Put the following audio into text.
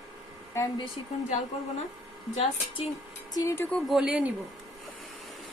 তাই আমি বেশিক্ষণ জাল করবো না, জাস্ট চিনিটুকু গলিয়ে নিব।